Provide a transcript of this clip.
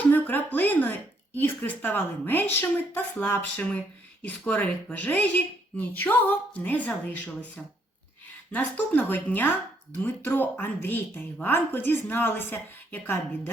Кожною краплиною іскри ставали меншими та слабшими, і скоро від пожежі нічого не залишилося. Наступного дня Дмитро, Андрій та Іванко дізналися, яка біда.